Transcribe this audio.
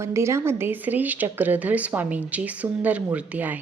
मंदिरामध्ये श्री चक्रधर स्वामींची सुंदर मूर्ती आहे.